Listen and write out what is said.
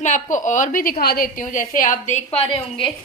मैं आपको और भी दिखा देती हूँ, जैसे आप देख पा रहे होंगे।